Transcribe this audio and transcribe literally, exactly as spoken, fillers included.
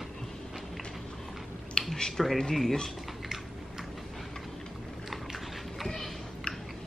Strategies.